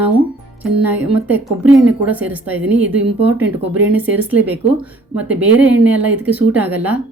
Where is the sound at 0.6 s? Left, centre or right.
Centre.